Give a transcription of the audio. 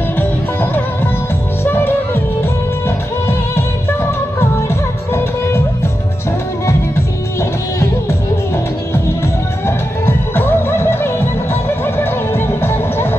शर्मीले खेतों को ढक ले चूनर पीली पीली, घूंघट में रंग पनघट में रंग चमचम।